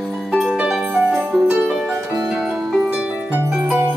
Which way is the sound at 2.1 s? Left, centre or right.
Centre.